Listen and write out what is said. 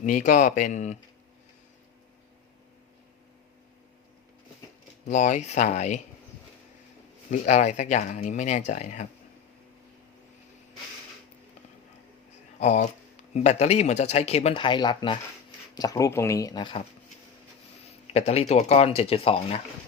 นี้ก็เป็น ร้อยสาย หรืออะไรสักอย่างอันนี้ไม่แน่ใจนะครับ อ๋อ แบตเตอรี่เหมือนจะใช้เคเบิล tie รัดนะ จากรูปตรงนี้นะครับ แบตเตอรี่ตัวก้อน 7.2 นะ